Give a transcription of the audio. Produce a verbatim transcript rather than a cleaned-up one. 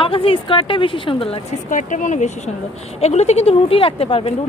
আমার কাছে স্কোয়ারটাই বেশি সুন্দর লাগছে, স্কোয়ারটা মনে বেশি সুন্দর। এগুলোতে কিন্তু রুটি রাখতে পারবেন।